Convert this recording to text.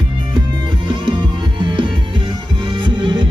(no speech)